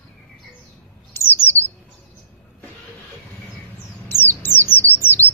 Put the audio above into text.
(no speech)